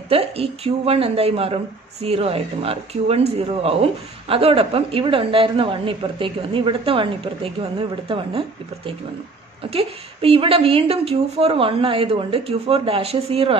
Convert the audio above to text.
ഈ Q1 എന്തായി മാറും? 0 ആയിട്ട് മാറും. Q1 0 ആവും. അതോടൊപ്പം ഇവിടെ ഉണ്ടായിരുന്ന 1 ഇപ്പുറത്തേക്ക് വന്നു, ഇവിടുത്തെ 1 ഇപ്പുറത്തേക്ക് വന്നു, ഇവിടുത്തെ 1 ഇപ്പുറത്തേക്ക് വന്നു. ഓക്കെ, അപ്പോൾ ഇവിടെ വീണ്ടും Q4 1 ആയതുകൊണ്ട് Q4 dash 0.